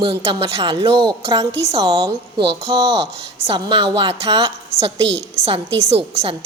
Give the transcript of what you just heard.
มืองกรรมฐานโลกครั้งที่2หัวข้อสัมมาวาทะสติสันติสุขสัน